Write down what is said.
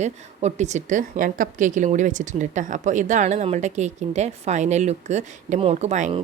ഒട്ടിച്ചിട്ട് ഞാൻ കപ്പ് കേക്കിലും കൂടി വെച്ചിട്ടുണ്ട് കേട്ടോ. അപ്പോൾ ഇതാണ് നമ്മളുടെ കേക്കിന്റെ ഫൈനൽ ലുക്ക്. എന്റെ മോൾക്ക് ഭയങ്കര